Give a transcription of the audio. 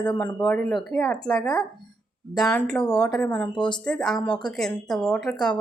మన బాడీలోకి, అట్లాగా దాంట్లో వాటర్ మనం పోస్తే ఆ మొక్కకి ఎంత వాటర్ కావాలో.